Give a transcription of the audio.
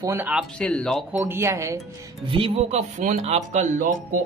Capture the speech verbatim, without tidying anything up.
Phone आपसे lock हो गया है, वीवो का फ़ोन आपका लॉक को।